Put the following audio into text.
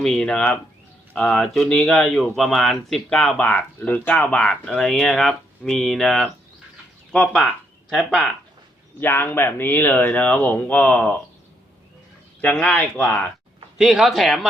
มีนะครับ ชุดนี้ก็อยู่ประมาณ 19 บาทหรือ 9 บาทอะไรเงี้ยครับ มีนะครับ ก็ปะใช้ปะ ยางแบบนี้เลยนะครับผมก็ จะง่ายกว่า ที่เขาแถมมา